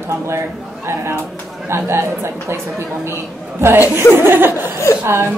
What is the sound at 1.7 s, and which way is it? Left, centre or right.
A woman's voice, right.